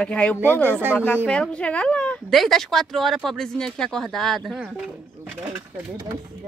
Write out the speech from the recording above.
Aqui aí o pão, não tomar café, ela chega lá. Desde as 4 horas, a pobrezinha aqui acordada. O berro está desde as